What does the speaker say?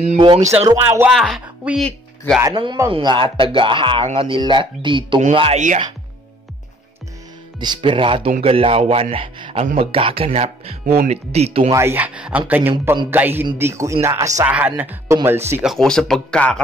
Mo ang isang Rukawa! Wika ng mga tagahanga nila dito nga. Desperadong galawan ang magaganap, ngunit dito nga ang kanyang banggay hindi ko inaasahan. Tumalsik ako sa pagkaka